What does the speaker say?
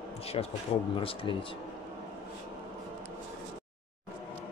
Сейчас попробуем расклеить.